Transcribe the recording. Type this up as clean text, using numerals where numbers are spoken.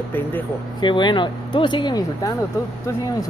Pendejo. Qué bueno. Tú sígueme insultando, tú sígueme insultando.